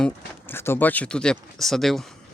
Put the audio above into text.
Хто бачив, тут я садив.